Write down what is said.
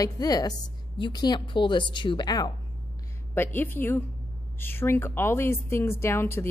Like this, you can't pull this tube out. But if you shrink all these things down to the